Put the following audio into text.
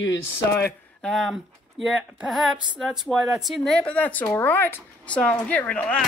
So, yeah, perhaps that's why that's in there, but that's all right. So I'll get rid of that.